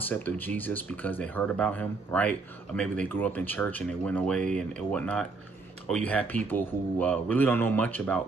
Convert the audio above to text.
Of Jesus because they heard about him, right? Or maybe they grew up in church and they went away and whatnot. Or you have people who really don't know much about